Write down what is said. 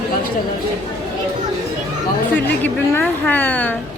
Tüllü gibi mi? He.